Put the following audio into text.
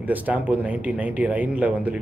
இந்த ஸ்டாம்ப் வந்து 1999 வந்து.